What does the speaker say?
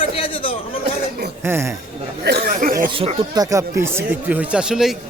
হ্যাঁ হ্যাঁ, 70 টাকা পিস বিক্রি হয়েছে। আসলে।